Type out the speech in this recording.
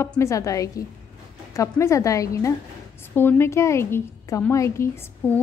Cup में ज़्यादा आएगी, कप में ज़्यादा आएगी ना, स्पून में क्या आएगी, कम आएगी। स्पून।